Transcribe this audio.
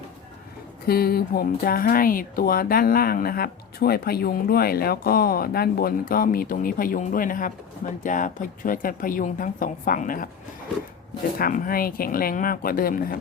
คือผมจะให้ตัวด้านล่างนะครับ ช่วยพยุงด้วยแล้วก็ด้านบนก็มีตรงนี้พยุงด้วยนะครับ มันจะช่วยกันพยุงทั้งสองฝั่งนะครับ จะทำให้แข็งแรงมากกว่าเดิมนะครับ